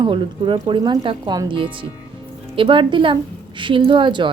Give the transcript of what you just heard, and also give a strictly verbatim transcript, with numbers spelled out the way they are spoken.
হলুদ গুঁড়োর পরিমাণটা কম দিয়েছি। এবার দিলাম শিল ধোয়া জল।